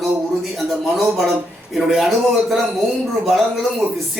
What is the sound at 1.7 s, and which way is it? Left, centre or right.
Speech, centre.